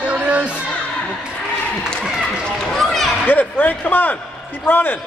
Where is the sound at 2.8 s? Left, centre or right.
Centre.